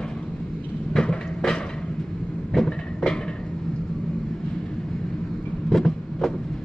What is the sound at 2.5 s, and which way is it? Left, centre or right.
Vehicle, centre.